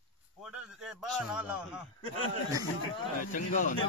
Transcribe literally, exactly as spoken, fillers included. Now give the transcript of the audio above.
Powder बाला ना लाओ ना। चंगा।